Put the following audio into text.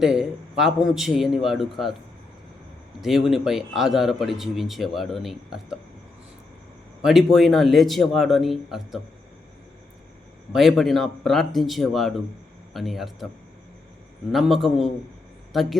అంటే పాపము చేయని వాడు కాదు, దేవునిపై ఆధారపడి జీవించేవాడు అని అర్థం. పడిపోయినా లేచేవాడు అని అర్థం. భయపడినా ప్రార్థించేవాడు అని అర్థం. నమ్మకము తగ్గి.